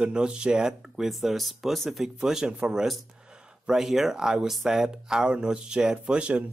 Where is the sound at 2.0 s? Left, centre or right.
Centre.